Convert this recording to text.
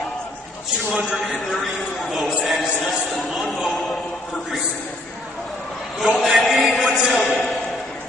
234 votes. That is less than one vote per precinct. Don't let anyone tell you.